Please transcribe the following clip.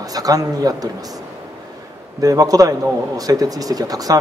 盛んにやっております。で、古代の製鉄遺跡がたくさん。